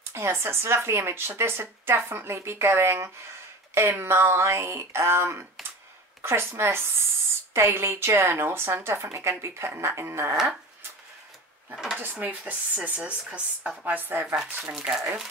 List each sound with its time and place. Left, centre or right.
0.1 s speech: right
11.7 s speech: centre
12.0 s speech: right
14.2 s speech: centre